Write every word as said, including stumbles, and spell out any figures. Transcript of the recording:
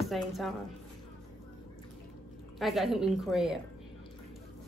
Same time. I got him eating crab.